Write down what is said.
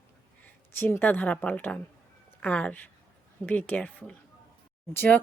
চিন্তাধারা পাল্টান আর be careful.